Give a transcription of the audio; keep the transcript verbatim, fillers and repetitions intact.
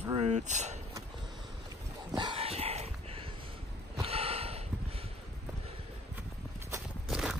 Roots.